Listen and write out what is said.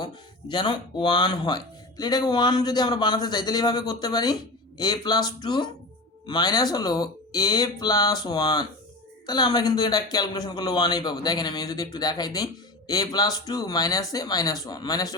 যেন ওয়ান হয়। তাহলে এটাকে ওয়ান যদি আমরা বানাতে চাই, তাহলে এইভাবে করতে পারি, এ plus two minus হলো এ প্লাস ওয়ান। তাহলে আমরা কিন্তু এটা ক্যালকুলেশন করলে ওয়ানই পাবো। দেখেন, আমি যদি একটু দেখাই দিই, a plus two minus a minus one minus.